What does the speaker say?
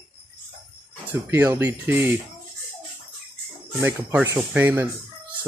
To PLDT to make a partial payment.